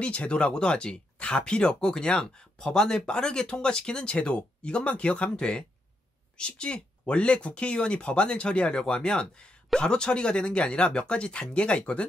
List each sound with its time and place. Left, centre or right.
0.0 s speech: left